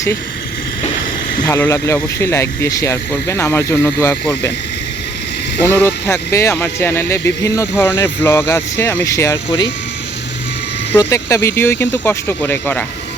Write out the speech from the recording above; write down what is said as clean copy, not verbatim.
ভালো লাগলে অবশ্যই লাইক দিয়ে শেয়ার করবেন, আমার জন্য দোয়া করবেন। অনুরোধ থাকবে, আমার চ্যানেলে বিভিন্ন ধরনের ভ্লগ আছে, আমি শেয়ার করি। প্রত্যেকটা ভিডিওই কিন্তু কষ্ট করে করা।